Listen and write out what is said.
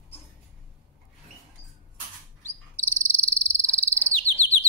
(no speech)